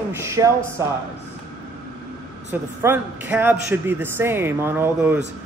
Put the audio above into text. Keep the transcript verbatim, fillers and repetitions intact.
Shell size. So the front cab should be the same on all those.